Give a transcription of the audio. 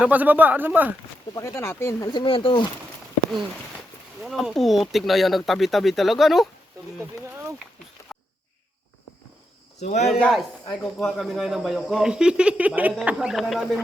Ano pa sa baba? Ano ba? Ito pakita natin. Alisin mo yan to. Ang putik na yan, nagtabi-tabi talaga, no? Tabi-tabi na, ano? So ngayon guys, ay kukuha kami ngayon ng bayoko. Bayo tayo, dala namin.